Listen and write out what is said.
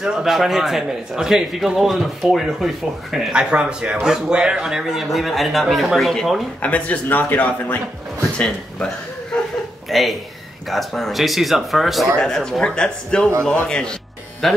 About trying to hit 10 minutes. Okay, if you go lower than a 4, you're only 4 grand. I promise you, I will. Swear on everything I believe in. I did not mean to break it. I meant to just knock it off and like pretend, but hey, God's plan. JC's up first. Look at that. That's still long as. That